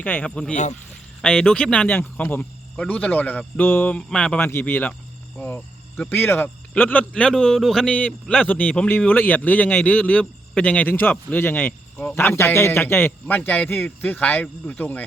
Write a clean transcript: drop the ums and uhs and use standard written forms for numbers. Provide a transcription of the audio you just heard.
ใกล้ๆครับคุณพี่ ครับ ไอ้ดูคลิปนานยังของผม ก็ดูตลอดแหละครับ ดูมาประมาณกี่ปีแล้ว ก็เกือบปีแล้วครับ รถแล้วดูคันนี้ล่าสุดนี่ผมรีวิวละเอียดหรือยังไงหรือเป็นยังไงถึงชอบหรือยังไง ก็ ถามจากใจจากใจ มั่นใจที่ซื้อขายดูตรงไง